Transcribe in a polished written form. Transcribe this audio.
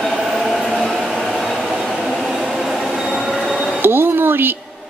大森。